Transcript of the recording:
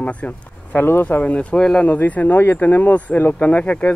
Saludos a Venezuela, nos dicen, oye, tenemos el octanaje acá.